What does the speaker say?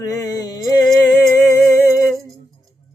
রে।